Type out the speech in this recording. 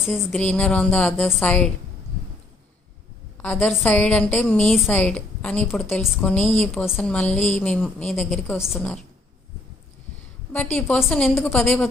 Is greener on the other side. Other side అంటే మీ side అని ఇప్పుడు తెలుసుకొని ఈ పర్సన్ మళ్ళీ మీ దగ్గరికి వస్తున్నారు. బట్ ఈ పర్సన్ ఎందుకు పదే పదే